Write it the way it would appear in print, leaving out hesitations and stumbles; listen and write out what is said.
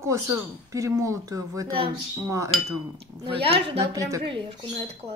Кокоса перемолотую в этом, Но я ожидал прям желешку, но это классно.